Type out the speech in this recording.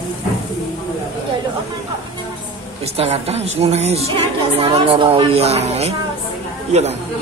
Jaluk om mangkok meneh, Mas. Wis ta kathah wis ngono ae. Loro-loro ya. Iya ta.